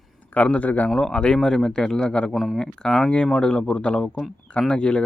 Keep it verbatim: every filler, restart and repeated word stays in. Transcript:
கறந்துட்டு இருக்காங்களோ அதே மாதிரி மெத்தேடில் தான் கறக்கணுங்க. காங்கேய மாடுகளை பொறுத்தளவுக்கும் கண்ணை கீழே.